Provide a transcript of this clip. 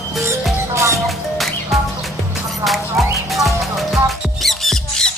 ระวังนกกล้องทำร้ายนกห้ามกระโดดข้าม